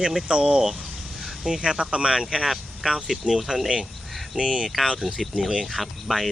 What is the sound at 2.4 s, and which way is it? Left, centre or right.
Speech, centre.